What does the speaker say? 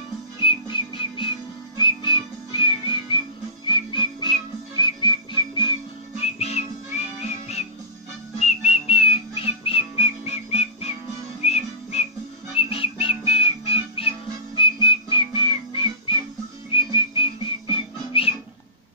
(no speech)